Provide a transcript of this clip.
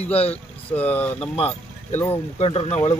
ಈಗ ನಮ್ಮ ಕೆಲವು ಮುಖಂಡರನ್ನ ಒಳಗೂಡಿ.